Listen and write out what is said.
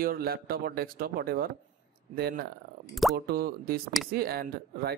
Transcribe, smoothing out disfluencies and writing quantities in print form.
Your laptop or desktop, whatever, then go to this PC and right.